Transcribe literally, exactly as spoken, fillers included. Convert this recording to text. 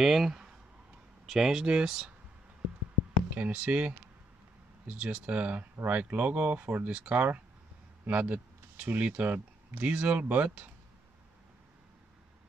In, change this. Can you see? It's just a right logo for this car, not the two liter diesel, but.